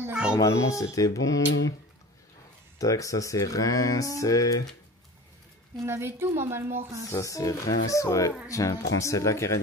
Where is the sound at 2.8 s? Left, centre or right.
Left.